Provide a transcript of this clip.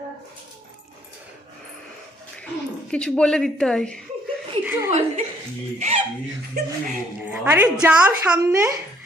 কিছু বলে দিতে হয়। আরে যাও সামনে।